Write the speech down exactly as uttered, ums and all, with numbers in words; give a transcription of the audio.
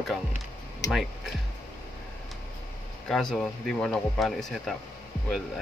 Kang mic. Kaso, hindi mo alam kung paano i-set up. Well,